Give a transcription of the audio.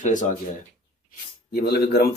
Face आ गया है। ये मतलब गर्म।